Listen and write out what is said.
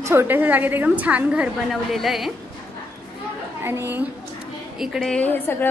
छोट्याशा जागेत एकदम छान घर बनवलेलं आहे आणि इकडे हे सगळं.